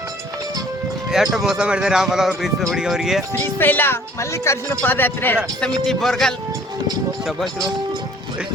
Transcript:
ಎಷ್ಟು ಮೋಸ ಮಾಡಿದ್ದಾರೆ ರಾಮಲ್ಲ ಅವ್ರ ಪ್ರೀತಿಸಿದ ಹುಡುಗಿ ಅವರಿಗೆ. ಶ್ರೀಶೈಲ ಮಲ್ಲಿಕಾರ್ಜುನ ಪಾದಯಾತ್ರೆ ಸಮಿತಿ ಬೋರ್ಗಲ್. ಶಬಾಷ್.